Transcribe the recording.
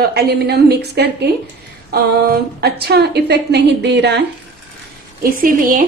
Aluminium mix करके अच्छा effect नहीं दे रहा है, इसीलिए।